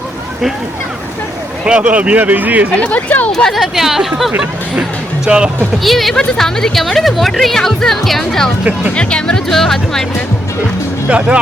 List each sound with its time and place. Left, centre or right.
1.6 s speech: centre
2.7 s speech: centre
3.3 s speech: centre
5.8 s speech: centre
9.0 s speech: centre
11.1 s speech: centre